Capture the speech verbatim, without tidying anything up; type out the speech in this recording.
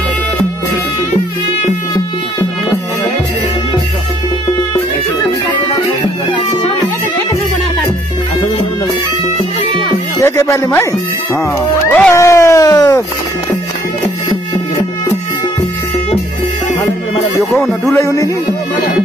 एकै पालिमा है। यो को हुन डुलै हुने नि।